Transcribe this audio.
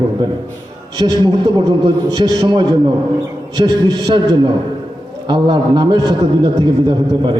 করবেন। শেষ মুহূর্ত পর্যন্ত, শেষ সময় যেন, শেষ নিঃশ্বাস যেন আল্লাহর নামের সাথে দুনিয়া থেকে বিদায় হতে পারে।